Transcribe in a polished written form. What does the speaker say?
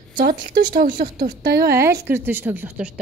Зодолдож тоглох дуртай юу? Айл гэрдэж тоглох дуртай?